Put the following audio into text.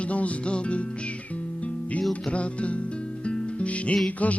Zdobycz i utratę, śnij.